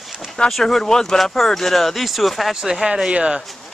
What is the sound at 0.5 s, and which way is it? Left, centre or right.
Speech, centre.